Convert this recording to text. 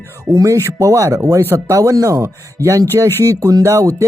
उमेश पवार वय 57 यांच्याशी कुंदा.